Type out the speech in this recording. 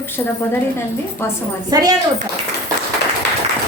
ವೃಕ್ಷದ ಪೊದರಿನಲ್ಲಿ ವಾಸವಾಗಿ. ಸರಿಯಾದ ಉತ್ತರ.